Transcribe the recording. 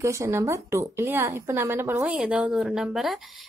Equation number 2 இல்லையா? இப்போ நம்ம என்ன பண்ணுவோம், ஏதாவது ஒரு நம்பரை